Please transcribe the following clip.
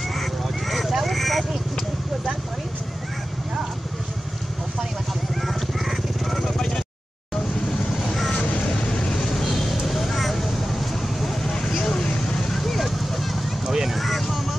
That was funny. Was that funny? Yeah. Well, funny like No viene.